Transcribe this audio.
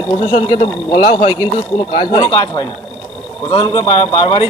প্রশাসনকে তো বলাও হয়, কিন্তু কোনো কাজ হয়? কোনো কাজ হয় না। প্রশাসনকে বারবারই।